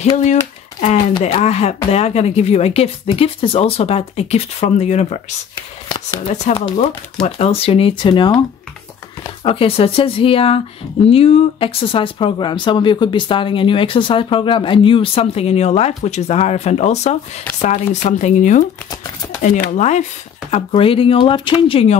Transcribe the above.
Heal you, and they are going to give you a gift. The gift is also about a gift from the universe. So let's have a look what else you need to know. Okay, so it says here, new exercise program. Some of you could be starting a new exercise program, a new something in your life, which is the Hierophant also, starting something new in your life, upgrading your life, changing your